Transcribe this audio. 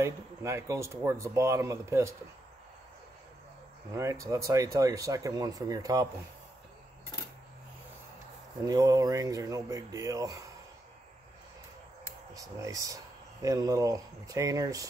And that goes towards the bottom of the piston. Alright, so that's how you tell your second one from your top one. And the oil rings are no big deal. Just nice thin little retainers.